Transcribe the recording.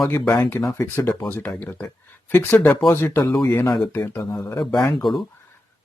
ಬ್ಯಾಂಕಿನ fixed deposit ಆಗಿರುತ್ತೆ. Fixed deposit ಅಲ್ಲೂ ಏನಾಗುತ್ತೆ ಅಂತಂದ್ರೆ ಬ್ಯಾಂಕ್ಗಳು.